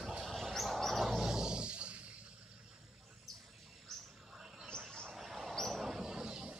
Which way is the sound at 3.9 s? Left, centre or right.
Centre.